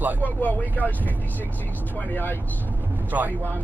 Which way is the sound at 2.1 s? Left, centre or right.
Left.